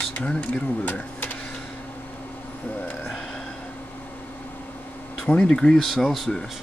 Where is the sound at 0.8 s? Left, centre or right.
Left.